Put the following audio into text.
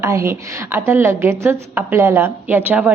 आहे. आता लगेचच आपल्याला याच्या.